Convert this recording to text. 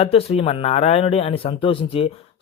శ్రీమన్నారాయణుడే అని సంతోషించి.